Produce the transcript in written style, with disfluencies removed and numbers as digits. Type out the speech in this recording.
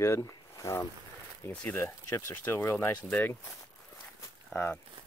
Good. You can see the chips are still real nice and big.